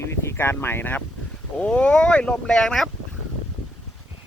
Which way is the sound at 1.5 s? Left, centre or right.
Centre.